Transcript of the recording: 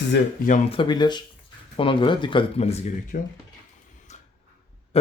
Sizi yanıltabilir. Ona göre dikkat etmeniz gerekiyor.